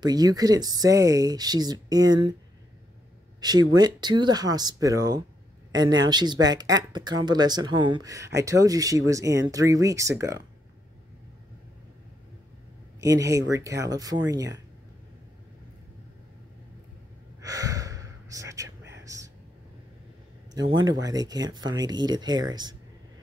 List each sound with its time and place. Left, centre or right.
0.0 s speech: centre
3.3 s speech: centre
13.0 s speech: centre
17.4 s gasp: centre
19.0 s a sound: centre
20.7 s speech: centre